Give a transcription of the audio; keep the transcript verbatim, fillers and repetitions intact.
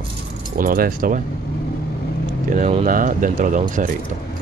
Uno de estos, ¿ves? Tiene una A dentro de un cerito.